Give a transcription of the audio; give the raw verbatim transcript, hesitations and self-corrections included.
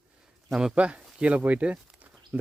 நம்ம இப்போ கீழே போயிட்டு.